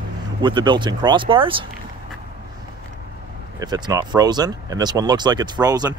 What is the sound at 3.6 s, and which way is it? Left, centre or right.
Speech, centre.